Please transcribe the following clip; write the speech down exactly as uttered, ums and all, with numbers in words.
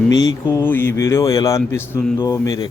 మీకు ఈ వీడియో ఎలా అనిపిస్తుందో మీరు.